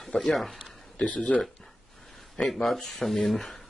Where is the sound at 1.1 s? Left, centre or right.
Left.